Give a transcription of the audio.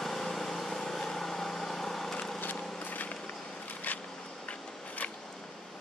(no speech)